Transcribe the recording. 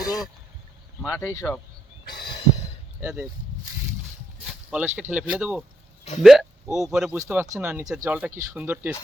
পুরো মাঠেই সব। এ দেখ, পলাশকে ঠেলে ফেলে দেবো। দে। ও উপরে বুঝতে পারছে না নিচের জলটা কি সুন্দর টেস্ট।